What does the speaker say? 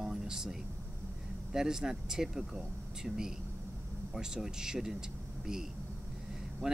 Falling asleep. That is not typical to me, or so it shouldn't be. When